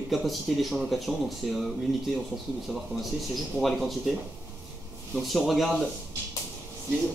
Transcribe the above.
Capacité d'échange en cation, donc c'est l'unité, on s'en fout de savoir comment c'est juste pour voir les quantités. Donc si on regarde les